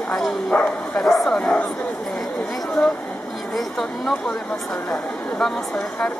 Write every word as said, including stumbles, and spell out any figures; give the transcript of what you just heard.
Hay personas eh, en esto y de esto no podemos hablar. Vamos a dejar.